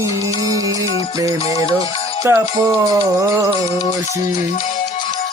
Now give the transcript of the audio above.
প্রেমের তাপসী।